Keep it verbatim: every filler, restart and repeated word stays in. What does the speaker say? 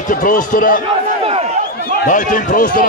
Prostora, dajte im prostora.